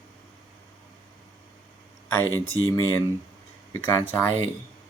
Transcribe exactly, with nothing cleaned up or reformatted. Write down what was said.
int main คือการใช้